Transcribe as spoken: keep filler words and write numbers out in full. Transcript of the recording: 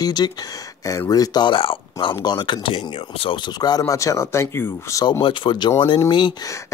And really thought out. I'm gonna continue. So subscribe to my channel. Thank you so much for joining me.